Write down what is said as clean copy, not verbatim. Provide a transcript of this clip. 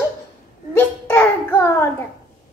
Bitter gourd.